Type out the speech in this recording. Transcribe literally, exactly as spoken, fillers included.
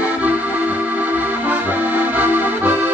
(no speech)